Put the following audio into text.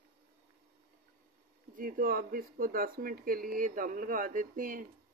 जी। तो अब इसको 10 मिनट के लिए दम लगा देते हैं।